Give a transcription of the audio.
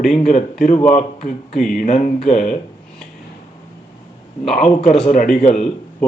அப்படிங்கிற திருவாக்குக்கு இணங்க நாவுக்கரசர் அடிகள்.